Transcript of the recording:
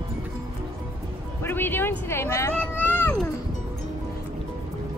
What are we doing today, Matt?